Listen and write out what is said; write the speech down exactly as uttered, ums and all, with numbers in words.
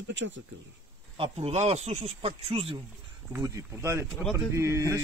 Печата, казваш. А продава всъщност пак чужди води. Продаде тук преди.